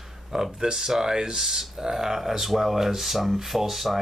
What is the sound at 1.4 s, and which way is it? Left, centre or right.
Speech, centre.